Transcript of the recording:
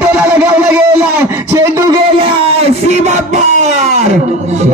लगावला गेला, चेंडू गेला सीमा पार.